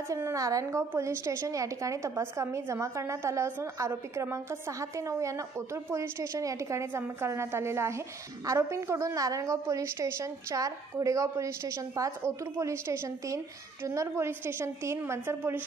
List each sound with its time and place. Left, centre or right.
0.1 s a woman's voice: right